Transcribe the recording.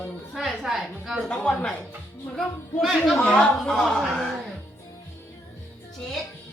ใช่ใช่มันก็ หรือต้องวนใหม่ มันก็พูดชื่อไง อ๋อ พูดชื่อ ชีส